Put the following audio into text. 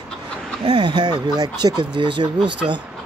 If you like chickens, there's your rooster.